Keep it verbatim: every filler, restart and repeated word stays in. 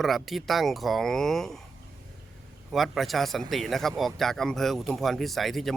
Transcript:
หรับที่ตั้งของ วัดประชาสันตินะครับ ออกจากอำเภออุทุมพรพิสัยที่จะ